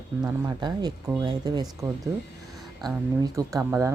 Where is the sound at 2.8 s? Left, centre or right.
Centre.